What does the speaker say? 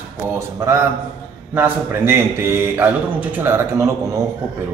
Cosas, en verdad, nada sorprendente. Al otro muchacho la verdad que no lo conozco, pero